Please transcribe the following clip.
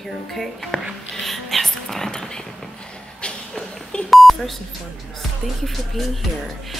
Here, okay? That's good, don't it? First and foremost, thank you for being here.